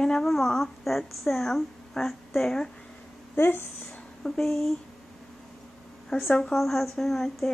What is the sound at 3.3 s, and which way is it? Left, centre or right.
Speech, left.